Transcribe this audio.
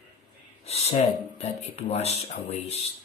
said that it was a waste.